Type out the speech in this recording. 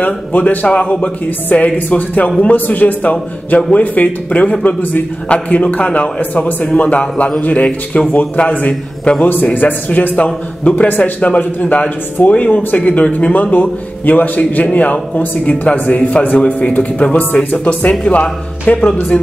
Vou deixar o arroba aqui, segue. Se você tem alguma sugestão de algum efeito para eu reproduzir aqui no canal, é só você me mandar lá no direct que eu vou trazer para vocês. Essa sugestão do preset da Maju Trindade foi um seguidor que me mandou e eu achei genial conseguir trazer e fazer o efeito aqui para vocês. Eu tô sempre lá reproduzindo.